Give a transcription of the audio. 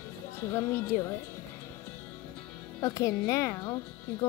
Okay, let me do it. Okay, now you go.